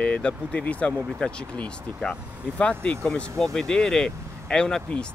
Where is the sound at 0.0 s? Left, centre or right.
Centre.